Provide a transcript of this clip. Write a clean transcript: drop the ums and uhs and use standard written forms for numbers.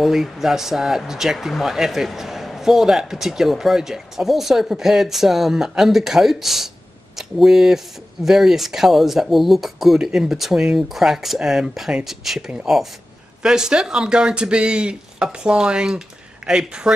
Thus dejecting my effort for that particular project. I've also prepared some undercoats with various colours that will look good in between cracks and paint chipping off. First step, I'm going to be applying a